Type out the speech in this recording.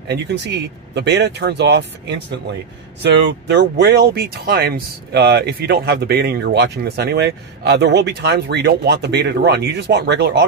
And you can see the beta turns off instantly. So there will be times, if you don't have the beta and you're watching this anyway, there will be times where you don't want the beta to run. You just want regular auto.